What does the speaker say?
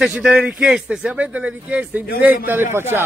Fateci delle richieste, se avete le richieste in diretta le facciamo.